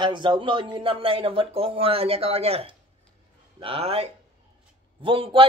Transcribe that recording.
Hàng giống thôi, như năm nay nó vẫn có hoa nha các bác nha. Đấy. Vùng quanh.